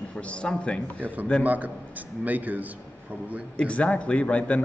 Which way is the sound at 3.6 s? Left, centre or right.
Left.